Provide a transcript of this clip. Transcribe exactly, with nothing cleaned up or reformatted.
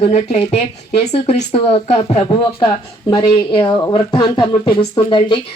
చదివినట్లయితే యేసుక్రీస్తు యొక్క ప్రభు యొక్క మరి ఆ, వృత్తాంతము తెలుస్తుందండి.